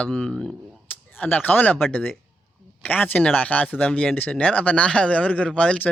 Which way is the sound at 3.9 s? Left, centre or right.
Left.